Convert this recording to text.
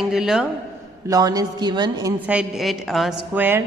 Rectangular lawn is given, inside it a square.